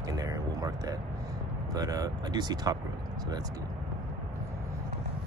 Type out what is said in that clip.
In there, and we'll mark that. But I do see top growth, so that's good.